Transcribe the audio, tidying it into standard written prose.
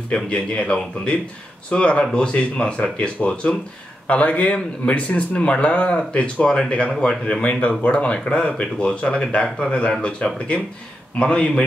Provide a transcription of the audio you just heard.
50 mg అని ఇలా ఉంటుంది. సో అలా డోసేజ్ని మనం సెలెక్ట్ చేసుకోవచ్చు. అలాగే మెడిసిన్స్ని మళ్ళీ తెచ్చుకోవాలంటే కనుక వాటి రిమైండర్ కూడా మనం ఇక్కడ పెట్టుకోవచ్చు. అలాగే డాక్టర్ అనే దాంట్లో వచ్చినప్పటికీ మనం ఈ